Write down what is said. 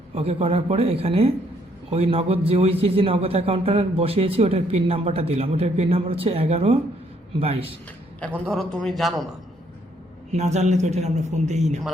ওকে করার পরে এখানে ওই নগদ যে ওই যে নগদ অ্যাকাউন্টটা বসিয়েছি ওটার পিন নাম্বারটা দিলাম। ওটার পিন নাম্বার হচ্ছে 1122। এখন ধরো তুমি জানো না। না জানলে তো এটা আমরা ফোন দিই না।